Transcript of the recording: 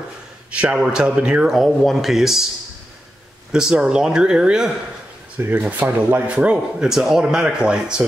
Shower tub in here, all one piece. This is our laundry area. So you can find a light for, oh, it's an automatic light. So